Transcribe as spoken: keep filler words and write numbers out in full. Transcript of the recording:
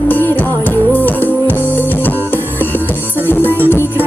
ที่รออยู่ เธอที่ไม่มีใคร